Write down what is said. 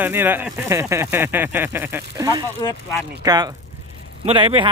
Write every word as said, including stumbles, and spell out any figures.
นี่แหละ เขาก็เอือดวันนี้ ครับ เมื่อไหร่ไปหา